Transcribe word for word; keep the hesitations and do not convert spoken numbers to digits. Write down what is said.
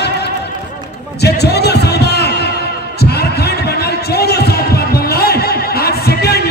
जे चौदह साल बाद झारखंड बनल, चौदह साल बाद बनल, आज सेकेंड।